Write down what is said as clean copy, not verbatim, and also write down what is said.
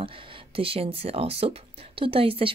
tysięcy osób. Tutaj jesteśmy.